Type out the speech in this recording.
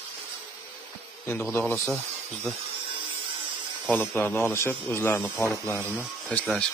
Endi xudo xolasa bizda qoliplarni olishib, o'zlarini qoliplarini tashlashib.